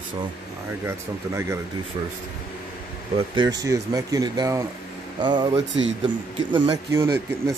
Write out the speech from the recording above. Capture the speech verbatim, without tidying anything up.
So I got something I gotta do first. But there she is, mech unit down. Uh, let's see, the, getting the mech unit, getting this.